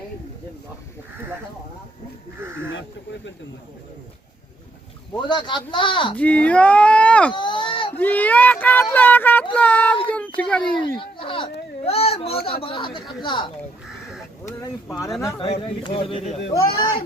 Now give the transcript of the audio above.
জিও জিও, কাতলা কাতলা শিকারি। পারে না।